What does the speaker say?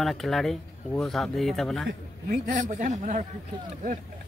ᱠᱷᱤᱞᱟᱲᱤ ᱩᱱᱠᱩ ᱥᱟᱵ ᱤᱫᱤ ᱛᱟᱵᱚᱱᱟ᱾